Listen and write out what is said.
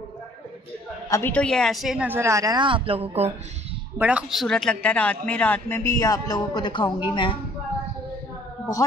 अभी तो ये ऐसे नज़र आ रहा है ना आप लोगों को, बड़ा खूबसूरत लगता है रात में। रात में भी आप लोगों को दिखाऊंगी मैं, बहुत।